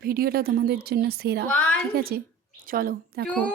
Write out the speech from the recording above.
ভিডিওটা তোমাদের জন্য সেরা, ঠিক আছে? চলো দেখো।